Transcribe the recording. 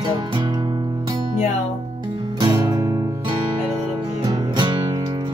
So, meow, meow, and a little meow meow.